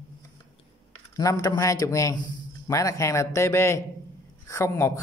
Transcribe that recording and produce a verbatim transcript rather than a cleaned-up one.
năm trăm hai mươi ngàn. Mã đặt hàng là T B không một.